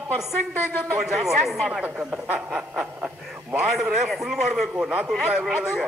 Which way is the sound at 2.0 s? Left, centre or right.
Right.